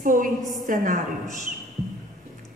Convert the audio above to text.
Swój scenariusz.